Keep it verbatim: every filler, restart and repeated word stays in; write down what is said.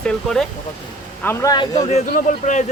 Sell করে। আমরা একদম রিজনেবল প্রাইসে।